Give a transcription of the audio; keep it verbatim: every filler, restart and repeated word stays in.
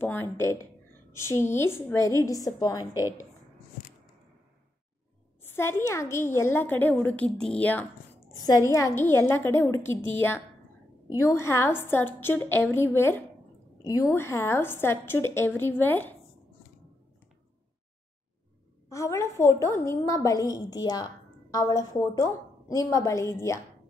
She is very disappointed. ಸರಿಯಾಗಿ ಎಲ್ಲ ಕಡೆ ಹುಡುಕಿದ್ದೀಯಾ? ಸರಿಯಾಗಿ ಎಲ್ಲ ಕಡೆ ಹುಡುಕಿದ್ದೀಯಾ? You have searched everywhere. You have searched everywhere. ಅವಳ ಫೋಟೋ ನಿಮ್ಮ ಬಳಿ ಇದೆಯಾ? ಅವಳ ಫೋಟೋ ನಿಮ್ಮ ಬಳಿ ಇದೆಯಾ?